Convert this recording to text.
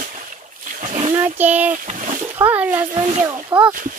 Nó chê, phó là con điệu phó.